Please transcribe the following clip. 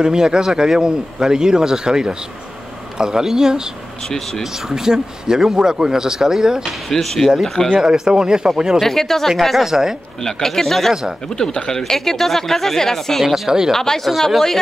En miña casa que había un galiñeiro en as escaleiras. As galiñas subían e había un buraco en as escaleiras e ali puñía, estaban unidas para poñer os Pero es que todas as en a casa, eh? En la casa. Es que En a casa. Eu moitas casas. Es que todas as casas era así. En a escaleira. Abaixo unha boiga.